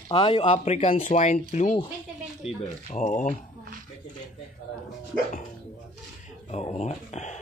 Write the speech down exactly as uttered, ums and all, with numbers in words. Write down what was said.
Ah, yung African swine flu. Fever. Oo. Oo nga.